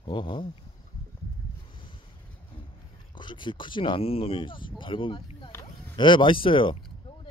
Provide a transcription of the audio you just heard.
어허. 그렇게 크지는 않는 놈이 밟은. 예, 맛있어요.